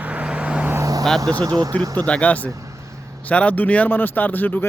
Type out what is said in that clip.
তার দেশে যে অতিরিক্ত জায়গা আছে, সারা দুনিয়ার মানুষ তার দেশে ঢুকে।